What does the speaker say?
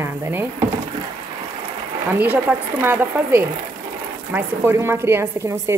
Nada, né? A Mi já tá acostumada a fazer. Mas se for uma criança que não seja